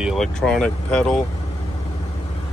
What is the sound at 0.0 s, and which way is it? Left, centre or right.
Speech, centre.